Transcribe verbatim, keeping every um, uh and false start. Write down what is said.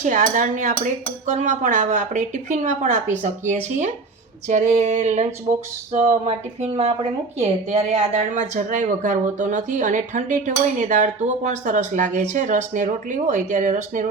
છે. આ દાળને આપણે કુકરમાં પણ આપણે ટિફિનમાં પણ આપી શકીએ છીએ. જ્યારે લંચ બોક્સમાં ટિફિનમાં આપણે મૂકીએ ત્યારે આ દાળમાં જરાય વઘાર હોતો નથી અને ઠંડી હોય ને દાળ તો પણ સરસ લાગે છે. રસને રોટલી હોય ત્યારે રસને.